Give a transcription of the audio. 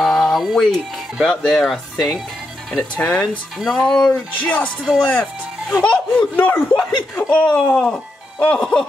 Weak. About there, I think. And it turns. No, just to the left. Oh, no way. Oh, oh.